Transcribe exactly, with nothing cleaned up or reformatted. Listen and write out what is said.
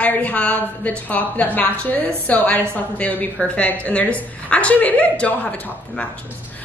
I already have the top that matches, so I just thought that they would be perfect. And they're just, actually maybe I don't have a top that matches.